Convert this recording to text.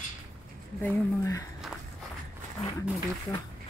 Iba yung mga ano dito.